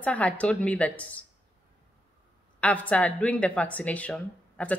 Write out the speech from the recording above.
Had told me that after doing the vaccination, after